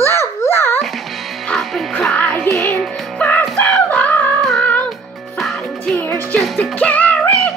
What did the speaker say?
Love, love. I've been crying for so long, fighting tears just to carry.